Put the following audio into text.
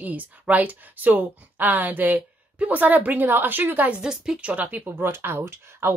Is, right? So, and people started bringing out, I'll show you guys this picture that people brought out.